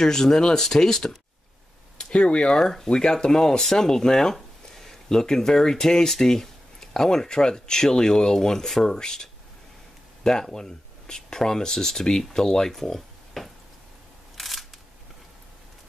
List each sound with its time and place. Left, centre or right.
0.0 s speech: centre
2.5 s speech: centre
14.3 s camera: centre